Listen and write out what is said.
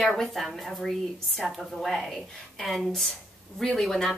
There with them every step of the way. And really, when that